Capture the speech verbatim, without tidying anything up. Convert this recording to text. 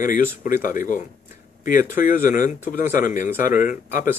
당연히 useful이 답이고 B의 to use는 to부정사는 명사를 앞에서.